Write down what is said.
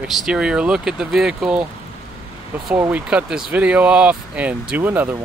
Exterior look at the vehicle before we cut this video off and do another one.